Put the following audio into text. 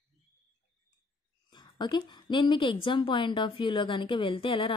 okay, నేను మీకు exam point of వ్యూలో కనుక వెళ్తే ఎలా